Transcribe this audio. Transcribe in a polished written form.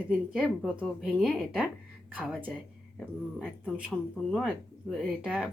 সেদিনকে ব্রত ভেঙে এটা খাওয়া যায় একদম সম্পূর্ণ এটা।